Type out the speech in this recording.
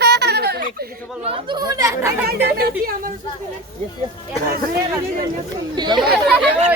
তুমি একটু কিছু বলবা না?